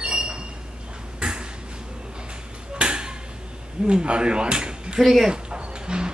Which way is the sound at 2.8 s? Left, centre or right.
Right.